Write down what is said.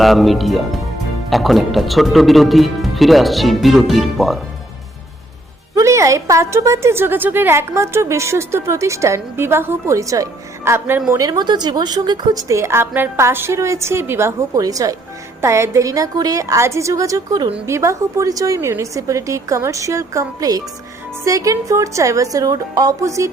Media. এখন একটা ছোট্ট বিরতি, ফিরে আসছি বিরতির পর। পুরুলিয়ায় পাত্রপাত্রী যোগাযোগের একমাত্র বিশ্বস্ত প্রতিষ্ঠান বিবাহ পরিচয়। আপনার মনের মতো জীবনসঙ্গী খুঁজতে আপনার পাশে রয়েছে বিবাহ পরিচয়। তাই আর দেরি না করে আজই যোগাযোগ করুন বিবাহ পরিচয়, Municipality Commercial Complex, second floor, Chaibasa Road, opposite.